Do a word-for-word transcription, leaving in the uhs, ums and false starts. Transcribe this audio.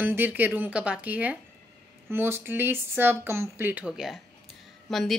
मंदिर के रूम का बाकी है, मोस्टली सब कंप्लीट हो गया है। मंदिर।